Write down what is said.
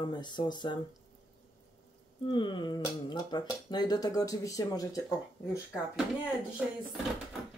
Sosem. No i do tego oczywiście możecie... O, już kapie. Nie, dzisiaj jest...